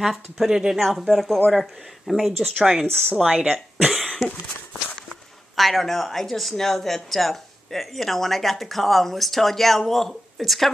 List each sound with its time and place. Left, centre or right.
0.0 s speech: centre
0.5 s speech: centre
0.7 s speech: centre
2.9 s speech: left
3.2 s a woman's voice: centre
3.5 s speech: centre
5.6 s speech: centre